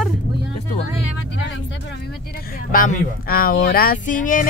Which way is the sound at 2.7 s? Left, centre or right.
Left.